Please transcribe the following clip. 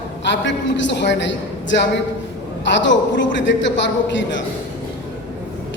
Update কোনো কিছু হয় নাই যে আমি আদৌ পুরোপুরি দেখতে পারবো কি না।